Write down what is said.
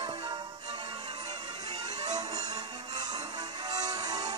(no speech)